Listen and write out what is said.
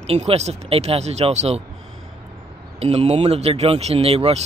In quest of a passage also. In the moment of their junction, they rush.